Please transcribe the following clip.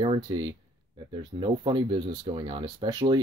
Guarantee that there's no funny business going on, especially